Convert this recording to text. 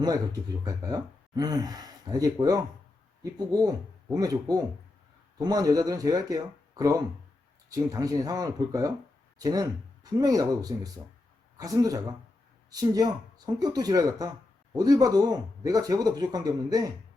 정말 그렇게 부족할까요? 알겠고요. 이쁘고 몸에 좋고 돈 많은 여자들은 제외할게요. 그럼 지금 당신의 상황을 볼까요? 쟤는 분명히 나보다 못생겼어. 가슴도 작아. 심지어 성격도 지랄 같아. 어딜 봐도 내가 쟤보다 부족한 게 없는데.